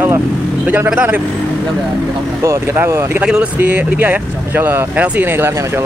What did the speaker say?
Allah. Udah jalan berapa tahun, Habib? Udah 3 tahun. Oh, 3 tahun. Dikit lagi lulus di Libya ya. Insya Allah. LC ini gelarnya, Masya Allah.